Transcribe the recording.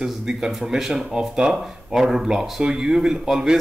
Is the confirmation of the order block. So you will always